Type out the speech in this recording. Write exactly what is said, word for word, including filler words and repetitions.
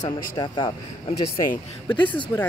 Summer stuff out. I'm just saying. But this is what I